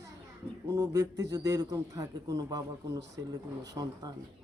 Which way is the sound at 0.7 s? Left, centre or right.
Right.